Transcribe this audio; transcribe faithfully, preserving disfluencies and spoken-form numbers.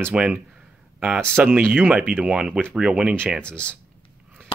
When uh, suddenly you might be the one with real winning chances.